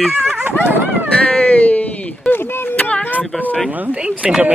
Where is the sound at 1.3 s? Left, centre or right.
Left.